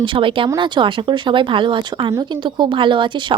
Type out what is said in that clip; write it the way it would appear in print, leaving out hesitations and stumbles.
সবাই কেমন আছো? আশা করি সবাই ভালো আছো। আমিও কিন্তু খুব ভালো আছি।